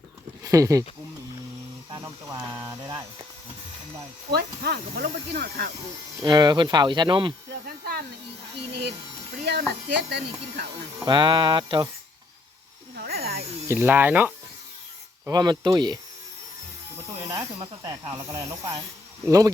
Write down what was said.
กุมอีตานมจะว่าได้ โอ้ยห้องก็บ่ลงไปกินหอดข้าวอีก เออเพิ่นเฝ้าอีชานม เสือขั้นสั้นน่ะอีนี่เฮ็ดเปรี้ยวน่ะเจ็ดแต่นี่กินข้าวน่ะ ปาดโต กินข้าวได้หลายอีก กินลายเนาะเพราะว่ามันตุ้ย คือประตูเลยนะคือมันสแต็กข่าวแล้วก็แลนลงไป ลงไป